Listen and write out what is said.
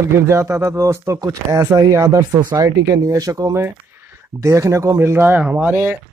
गिर जाता था। तो दोस्तों कुछ ऐसा ही आदर्श सोसाइटी के निवेशकों में देखने को मिल रहा है। हमारे।